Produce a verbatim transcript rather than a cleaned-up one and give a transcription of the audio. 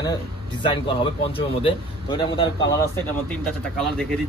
Design করা হবে পঞ্চমের মধ্যে। তো এটার মধ্যে আর কালার আছে, এটার মধ্যে তিনটা চারটা কালার দেখে দিচ্ছি।